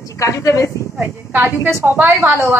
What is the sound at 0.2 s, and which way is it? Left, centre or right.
Speech, left.